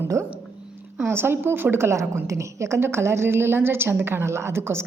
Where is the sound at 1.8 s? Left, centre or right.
Right.